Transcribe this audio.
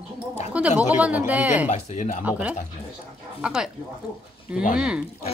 근데 약간 덜 익어가지고. 아니, 얘는 먹어봤는데 맛있어. 얘는 안 먹어봤어, 아, 그래? 당신은. 아까 그거 아니야.